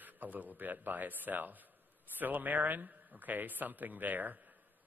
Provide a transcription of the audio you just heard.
A little bit by itself. Silymarin, okay, something there.